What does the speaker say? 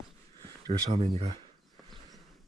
这个上面你看。